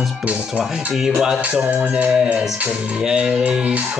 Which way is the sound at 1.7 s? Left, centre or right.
Right.